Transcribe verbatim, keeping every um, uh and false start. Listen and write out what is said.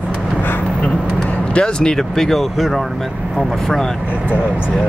It does need a big old hood ornament on the front. It does, yeah.